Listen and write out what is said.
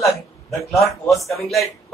લાગે. The clerk was coming late.